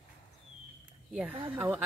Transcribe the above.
Yeah,